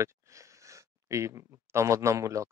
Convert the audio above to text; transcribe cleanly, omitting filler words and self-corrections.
І там одна муляка.